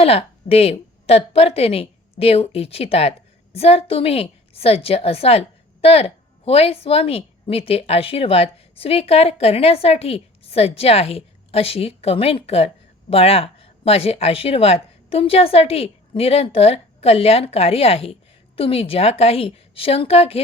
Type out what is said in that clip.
तुम्हाला देव तत्परतेने देऊ इच्छितात. जर तुम्ही सज्ज असाल तर "होय स्वामी, मी ते आशीर्वाद स्वीकार करण्यासाठी सज्ज आहे" अशी कमेंट कर. बाळा, माझे आशीर्वाद तुमच्यासाठी निरंतर कल्याणकारी आहे. तुम्ही ज्या काही शंका घेत.